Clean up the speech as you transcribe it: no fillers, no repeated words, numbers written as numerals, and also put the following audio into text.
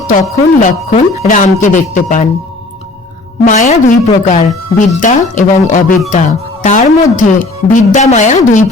তখন লক্ষ্মণ রামকে দেখতে পান। মায়া দুই প্রকার, বিদ্যা এবং অবিদ্যা। তার মধ্যে বিদ্যা মায়া দুই।